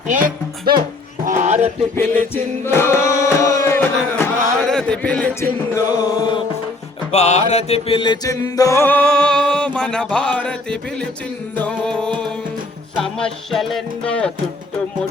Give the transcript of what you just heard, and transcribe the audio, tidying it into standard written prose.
ఏక్ దో. భారతి పిలిచిందో, భారతి పిలిచిందో, భారతి పిలిచిందో, మన భారతి పిలిచిందో. సమస్యలెన్నో చుట్టుముట్టు.